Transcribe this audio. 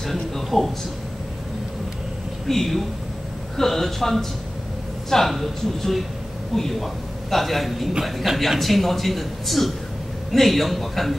成而后治。必如鹤而穿锦，战而助追，不也枉？大家也明白。你看2000多千的字内容，我看。